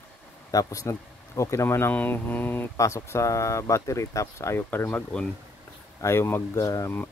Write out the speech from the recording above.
Tapos okay naman ang pasok sa battery, tapos ayaw pa rin mag-on, ayaw mag